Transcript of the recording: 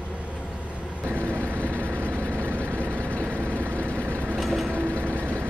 (no speech)